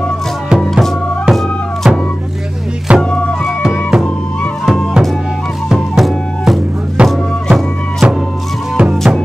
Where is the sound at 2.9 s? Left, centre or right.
Right.